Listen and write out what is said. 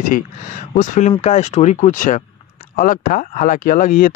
थी। उस फिल्म का स्टोरी कुछ अलग था, हालांकि अलग ये।